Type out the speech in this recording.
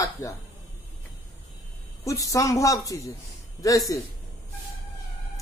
क्या? कुछ संभव चीजें, जैसे।